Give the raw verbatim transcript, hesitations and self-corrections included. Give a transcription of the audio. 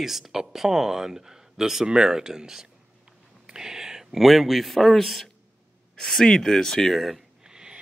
Upon the Samaritans. When we first see this here,